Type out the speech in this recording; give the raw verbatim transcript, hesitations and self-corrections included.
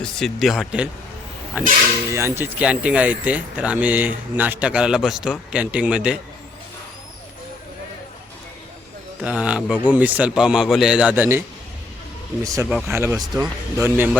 सिद्धी hotel आणि यांचीच canteen आहे इथे. तर आम्ही नाश्ता करायला बसतो कॅन्टीनमध्ये. तर बघू, मिसल पाव मागवले आहे दादाने, मिसल पाव खायला बसतो. दोन मेंबर.